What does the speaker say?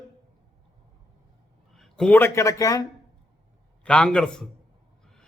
കൂടെ കിടക്കാൻ കോൺഗ്രസ്.